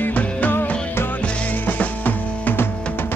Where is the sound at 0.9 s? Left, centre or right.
Left.